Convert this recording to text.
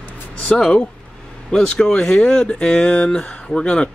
So let's go ahead and we're going to